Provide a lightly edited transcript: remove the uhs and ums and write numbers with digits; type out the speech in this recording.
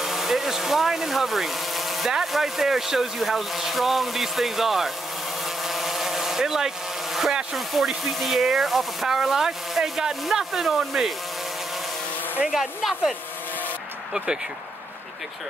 It is flying and hovering. That right there shows you how strong these things are. It like crashed from 40 feet in the air off a power line. Ain't got nothing on me. Ain't got nothing. What picture? The picture.